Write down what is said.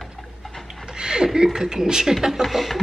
Your cooking channel.